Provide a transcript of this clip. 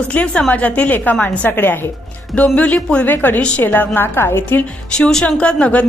मुस्लिम समाजातील एका माणसाकडे आहे. डोंबिवली पूर्वेकडील शेलार नाका येथील शिवशंकर नगर.